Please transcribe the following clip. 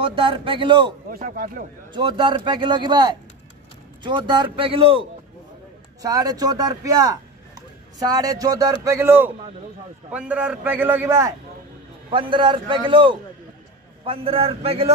14 रुपए किलो, 14 रुपए किलो की भाई, 14 रुपए किलो, 14.5 रुपया, 14.5 रुपए किलो, 15 रुपए किलो की भाई, 15 रुपए किलो, 15 रुपए किलो।